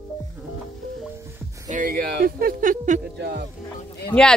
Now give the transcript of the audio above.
There you go. Good job. Yeah.